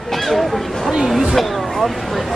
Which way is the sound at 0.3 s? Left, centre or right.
Centre.